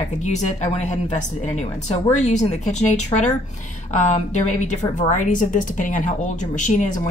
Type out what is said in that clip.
I could use it. I went ahead and invested in a new one. So we're using the KitchenAid shredder. There may be different varieties of this depending on how old your machine is and when